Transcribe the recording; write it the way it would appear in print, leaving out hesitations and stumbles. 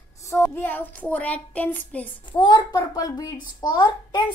So we have 4 at tens place. 4 purple beads for tens.